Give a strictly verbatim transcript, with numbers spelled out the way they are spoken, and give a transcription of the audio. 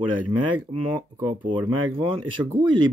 Egy meg, Makapor megvan, és a Goyli.